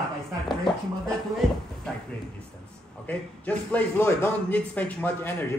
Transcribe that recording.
I start creating too much that way, start creating distance, okay? Just play slow, you don't need to spend too much energy.